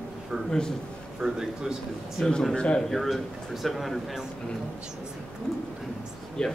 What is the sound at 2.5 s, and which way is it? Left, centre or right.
Speech, left.